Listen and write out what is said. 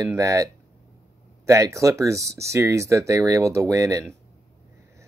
That Clippers series that they were able to win, and